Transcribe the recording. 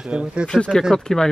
Wszystkie kotki mają.